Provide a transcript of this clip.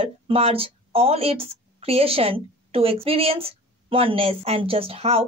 Merge all its creation to experience oneness, and just how.